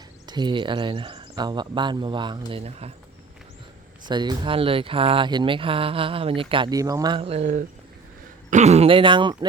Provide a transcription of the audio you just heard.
เทอะไรนะ เอาบ้านมาวางเลยนะคะ สวัสดีทุกท่านเลยค่ะ เห็นไหมคะ บรรยากาศดีมากๆเลย ได้นั่ง